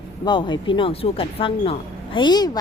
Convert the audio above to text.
เว้าให้พี่น้องสู่กันฟังเนาะ ไผ